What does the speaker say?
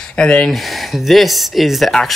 And then this is the actual